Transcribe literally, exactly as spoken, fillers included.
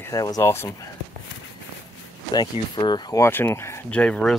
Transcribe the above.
That was awesome. Thank you for watching Jay Verizon.